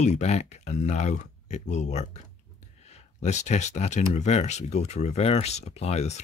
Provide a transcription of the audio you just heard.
Fully back, and now it will work. Let's test that in reverse. We go to reverse, apply the